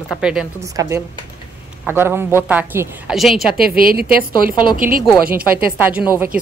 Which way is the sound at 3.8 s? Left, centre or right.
Right.